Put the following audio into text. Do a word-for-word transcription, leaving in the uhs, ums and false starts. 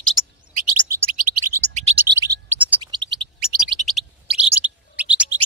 (no speech)